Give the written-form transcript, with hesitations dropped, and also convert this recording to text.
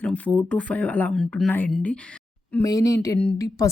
4 to 5 అలా ఉంటున్నాయండి. Main ఏంటంటే.